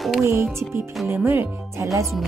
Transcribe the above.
OHP 필름을 잘라줍니다.